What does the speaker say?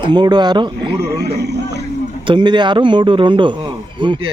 36. 32. 9632. 1.